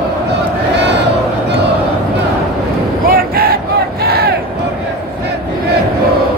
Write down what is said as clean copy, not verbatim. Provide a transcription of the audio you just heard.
¿Por qué? ¿Por qué? Porque es un sentimiento.